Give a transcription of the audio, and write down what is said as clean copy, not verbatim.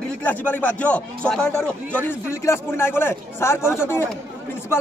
Drill class ଯିବା ଲାଗି ବାଧ୍ୟ ସକାଳଟାରୁ। ଯଦି ଡ୍ରିଲ୍ କ୍ଲାସ୍ ପୁଣି ନାଇଁ ଗଲେ, ସାର୍ କହୁଛନ୍ତି ପ୍ରିନ୍ସିପାଲ।